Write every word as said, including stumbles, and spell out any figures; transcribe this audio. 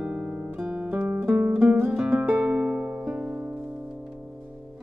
(no speech)